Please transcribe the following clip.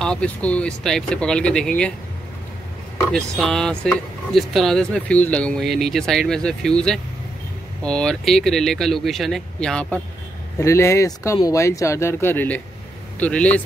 आप इसको इस टाइप से पकड़ के देखेंगे, जिस तरह से इसमें फ्यूज़ लगे हुए हैं, ये नीचे साइड में इसमें फ्यूज़ है और एक रिले का लोकेशन है। यहाँ पर रिले है इसका मोबाइल चार्जर का रिले। तो रिले।